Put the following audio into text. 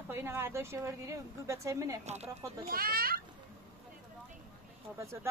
خب اینم برداشت وردیره، بگو بچه منه، خواهم برا خود بچه. خب بچه.